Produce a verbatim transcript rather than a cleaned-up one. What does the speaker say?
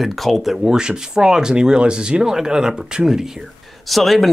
Cult that worships frogs, and he realizes, you know, I've got an opportunity here. So they've been